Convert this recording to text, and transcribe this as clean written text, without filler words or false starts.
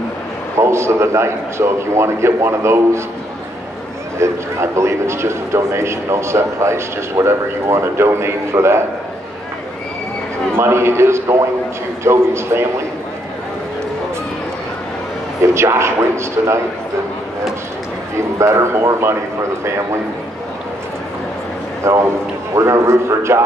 Most of the night, so if you want to get one of those, I believe it's just a donation, no set price, just whatever you want to donate for that. Money is going to Toby's family. If Josh wins tonight, then that's even better, more money for the family. So we're going to root for Josh.